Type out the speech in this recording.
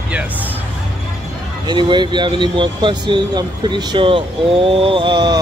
Yes. Anyway, if you have any more questions, I'm pretty sure all